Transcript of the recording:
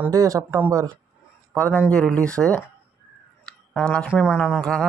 வந்து September 15 release. Lakshmi மேனனுக்காக.